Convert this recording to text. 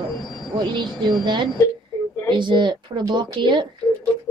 What you need to do then is put a block here.